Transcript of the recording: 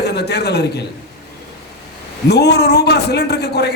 இந்த தேர்தல் அறிக்கையில். 100 ரூபாய் சிலிண்டருக்கு குறைக்க.